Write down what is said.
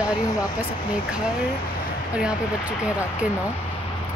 जा रही हूँ वापस अपने घर और यहाँ पे बज चुके हैं रात के 9।